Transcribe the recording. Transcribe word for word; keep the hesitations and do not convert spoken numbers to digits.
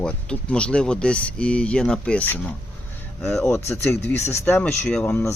От, тут, можливо, десь і є написано. Е, О, це цих дві системи, що я вам назвав.